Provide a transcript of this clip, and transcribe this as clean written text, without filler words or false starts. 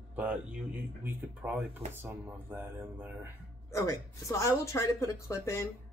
But we could probably put some of that in there. Okay, so I will try to put a clip in.